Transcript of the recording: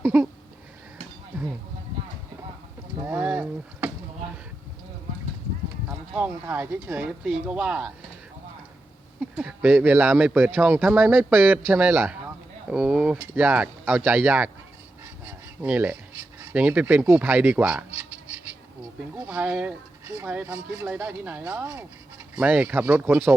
และทำช่องถ่ายเฉยๆ FC ก็ว่า เวลาไม่เปิดช่องทำไมไม่เปิดใช่ไหมล่ะ เนาะ โอ้ยากเอาใจยาก ใช่ นี่แหละ อย่างนี้ไปเป็นกู้ภัยดีกว่า โอ้เป็นกู้ภัยกู้ภัยทำคลิปอะไรได้ที่ไหนแล้ว ไม่ขับรถขนส่ง